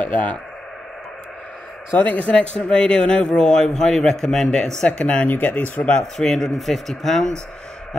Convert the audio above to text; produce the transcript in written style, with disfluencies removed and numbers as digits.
Like that. So I think it's an excellent radio, and overall I highly recommend it. And second hand, you get these for about £350.